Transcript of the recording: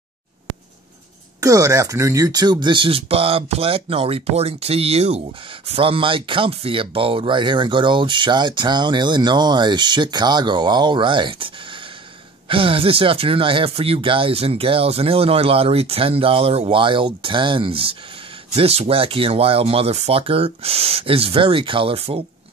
Good afternoon, YouTube. This is Bob Plachno reporting to you from my comfy abode right here in good old Chi-Town, Illinois, Chicago. All right. This afternoon I have for you guys and gals an Illinois Lottery $10 Wild Tens. This wacky and wild motherfucker is very colorful.